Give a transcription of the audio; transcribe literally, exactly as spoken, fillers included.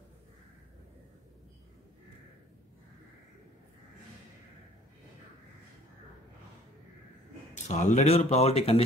So already ஒரு probability condition.